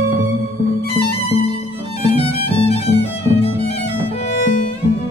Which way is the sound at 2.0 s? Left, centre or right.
Left.